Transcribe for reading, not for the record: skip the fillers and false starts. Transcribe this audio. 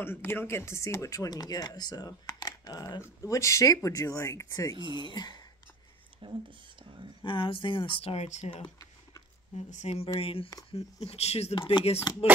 You don't get to see which one you get, so which shape would you like to eat? I want the star. I was thinking the star too. I have the same brain. Choose the biggest one.